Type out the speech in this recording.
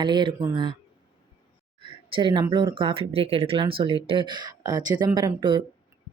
மேலேயே இருக்குங்க. சரி, நம்மளும் ஒரு காஃபி பிரேக் எடுக்கலாம்னு சொல்லிட்டு சிதம்பரம் டு.